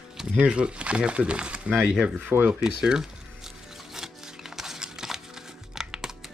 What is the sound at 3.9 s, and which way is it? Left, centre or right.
Music, centre.